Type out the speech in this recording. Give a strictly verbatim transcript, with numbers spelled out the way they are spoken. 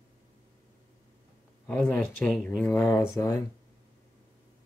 That was a nice change. Ring light outside.